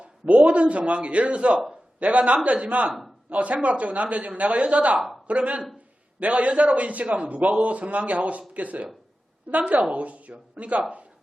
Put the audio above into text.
모든 성관계, 예를 들어서 내가 남자지만 생물학적으로 남자지만 내가 여자다. 그러면 내가 여자라고 인식하면 누구하고 성관계 하고 싶겠어요? 남자하고 하고 싶죠. 그러니까.